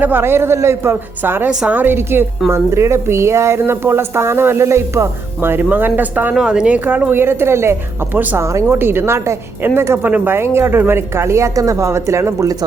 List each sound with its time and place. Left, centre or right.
0.0 s speech: right
1.2 s speech: right
6.3 s speech: centre
6.7 s speech: right